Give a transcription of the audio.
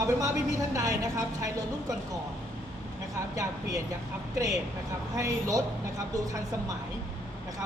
เอาเป็นว่าพี่ๆท่านใดนะครับ ใช้รถรุ่นก่อนๆนะครับ อยากเปลี่ยนอยากอัปเกรดนะครับ ให้รถนะครับดูทันสมัยนะครับ